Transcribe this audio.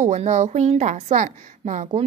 文的婚姻打算，马国。